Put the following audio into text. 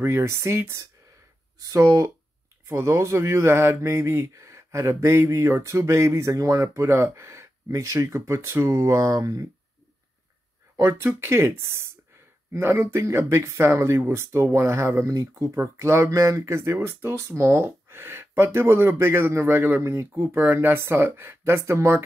Rear seats. So for those of you that had maybe had a baby or two babies and you want to put a, make sure you could put two or two kids. I don't think a big family will still want to have a Mini Cooper Clubman because they were still small, but they were a little bigger than the regular Mini Cooper, and that's the market.